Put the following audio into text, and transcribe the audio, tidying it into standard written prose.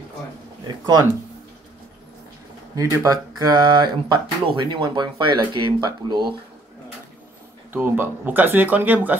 Aircon. Ni dia pakai 40. Ini 1.5 lah, K40. Tu buka sudah aircon ke? Buka.